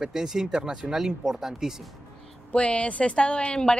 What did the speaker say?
Competencia internacional importantísima. Pues he estado en varias.